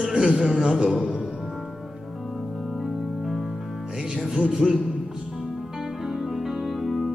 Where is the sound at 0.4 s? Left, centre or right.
Centre.